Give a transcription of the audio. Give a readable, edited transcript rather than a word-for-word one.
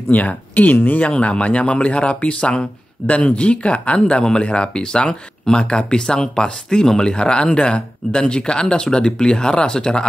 Ini yang namanya memelihara pisang. Dan jika Anda memelihara pisang, maka pisang pasti memelihara Anda. Dan jika Anda sudah dipelihara secara